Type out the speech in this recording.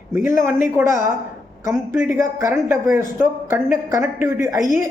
మిగిలినవన్నీ కూడా కంప్లీట్గా కరెంట్ అఫైర్స్తో కనెక్టివిటీ అయ్యి.